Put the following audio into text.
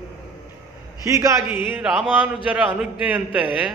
ಹೀಗಾಗಿ ರಾಮಾನುಜರ ಅನುಜ್ಞೆಯಂತೆ.